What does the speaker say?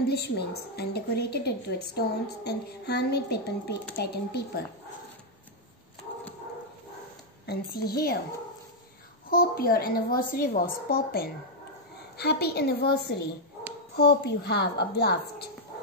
Embellishments and decorated it with stones and handmade pattern paper. And see here. Hope your anniversary was poppin'. Happy anniversary. Hope you have a blast.